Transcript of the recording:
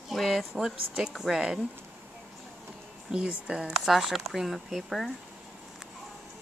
With lipstick red. Use the Sasha Prima paper.